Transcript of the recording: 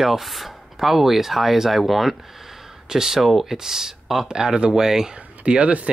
Shelf probably as high as I want, just so it's up out of the way. The other thing